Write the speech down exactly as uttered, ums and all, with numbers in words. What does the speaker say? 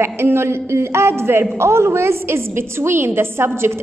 انه ال adverb always is between the subject.